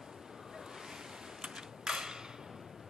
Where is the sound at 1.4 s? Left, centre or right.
Centre.